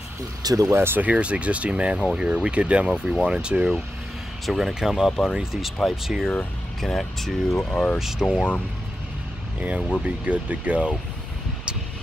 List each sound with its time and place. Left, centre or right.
0.4 s speech: right
0.7 s speech: right
1.0 s speech: right
4.5 s speech: centre
6.2 s speech: centre
7.7 s speech: centre
8.0 s speech: centre
10.0 s speech: right